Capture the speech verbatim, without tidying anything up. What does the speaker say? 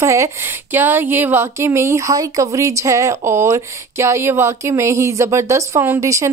है, क्या ये वाकई में ही हाई कवरेज है और क्या ये वाकई में ही ज़बरदस्त फाउंडेशन।